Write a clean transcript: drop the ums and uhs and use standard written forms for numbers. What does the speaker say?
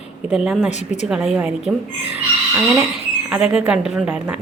ഇതെല്ലാം നശിപ്പിച്ച് കളയുമായിരിക്കും. അങ്ങനെ അതൊക്കെ കണ്ടിട്ടുണ്ടായിരുന്നു.